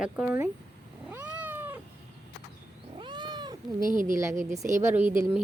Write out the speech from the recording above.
করো নাই, মেহেদি লাগিয়ে দিছে। এবার ঈদের।